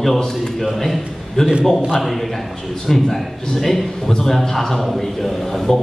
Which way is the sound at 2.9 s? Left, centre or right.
Centre.